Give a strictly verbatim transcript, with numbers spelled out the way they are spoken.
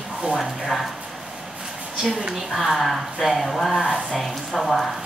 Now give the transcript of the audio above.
ควรรัก ชื่อนิภาแปลว่าแสงสว่าง